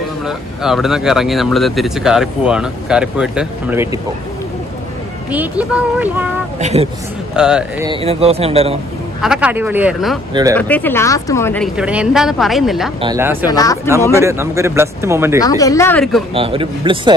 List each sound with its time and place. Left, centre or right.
0.6 s speech: centre
5.3 s speech: centre
6.6 s speech: centre
7.3 s speech: centre
7.9 s speech: centre
9.2 s speech: centre
10.5 s speech: centre
13.5 s speech: centre
14.1 s speech: centre
15.4 s speech: centre
16.3 s speech: centre